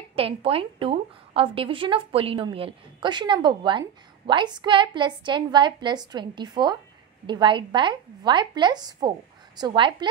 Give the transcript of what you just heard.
10.2 of division of polynomial. Question number 1, y square plus 10y plus 24 divided by y plus 4. So y plus